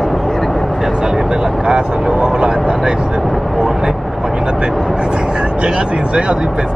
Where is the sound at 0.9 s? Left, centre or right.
Centre.